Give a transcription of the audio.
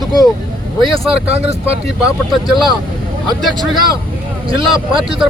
YSR Congress party Bapatla జిల్లా అధ్యక్షుడిగా జిల్లా పార్టీ.